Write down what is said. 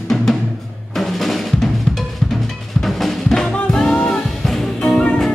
Now my love.